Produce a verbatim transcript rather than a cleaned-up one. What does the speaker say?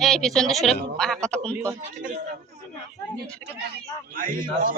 এই পিছন দিয়ে সরে কথা কম কর।